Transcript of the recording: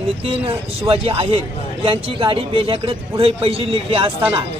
नितीन शिवाजी आहेर यांची गाडी बेल्ह्याकडे पुढे पहिली निघली असताना.